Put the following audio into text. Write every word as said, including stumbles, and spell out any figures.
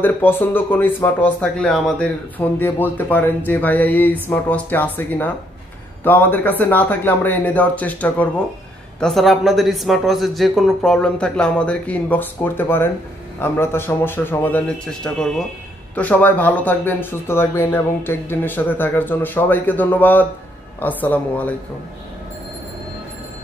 পছন্দ কোনো smart watch থাকলে আমাদের ফোন দিয়ে বলতে পারেন যে ভাইয়া এই স্মার্ট ওয়াচটি আছে কিনা। তো আমাদের কাছে না থাকলে আমরা এনে দেওয়ার চেষ্টা করব। তাছাড়া আপনাদের স্মার্ট ওয়াচের যে কোনো প্রবলেম থাকলে আমাদেরকে ইনবক্স করতে পারেন, আমরা তার সমস্যার সমাধানের চেষ্টা করব। তো সবাই ভালো থাকবেন, সুস্থ থাকবেন এবং টেকডেনের সাথে থাকার জন্য সবাইকে ধন্যবাদ। আসসালামু আলাইকুম।